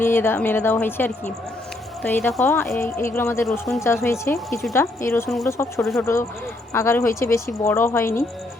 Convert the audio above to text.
মেলে দেওয়া হয়েছে আর কি। তো এই দেখো, এইগুলো আমাদের রসুন চাষ হয়েছে কিছুটা। এই রসুনগুলো সব ছোট ছোট আকারে হয়েছে, বেশি বড় হয়নি।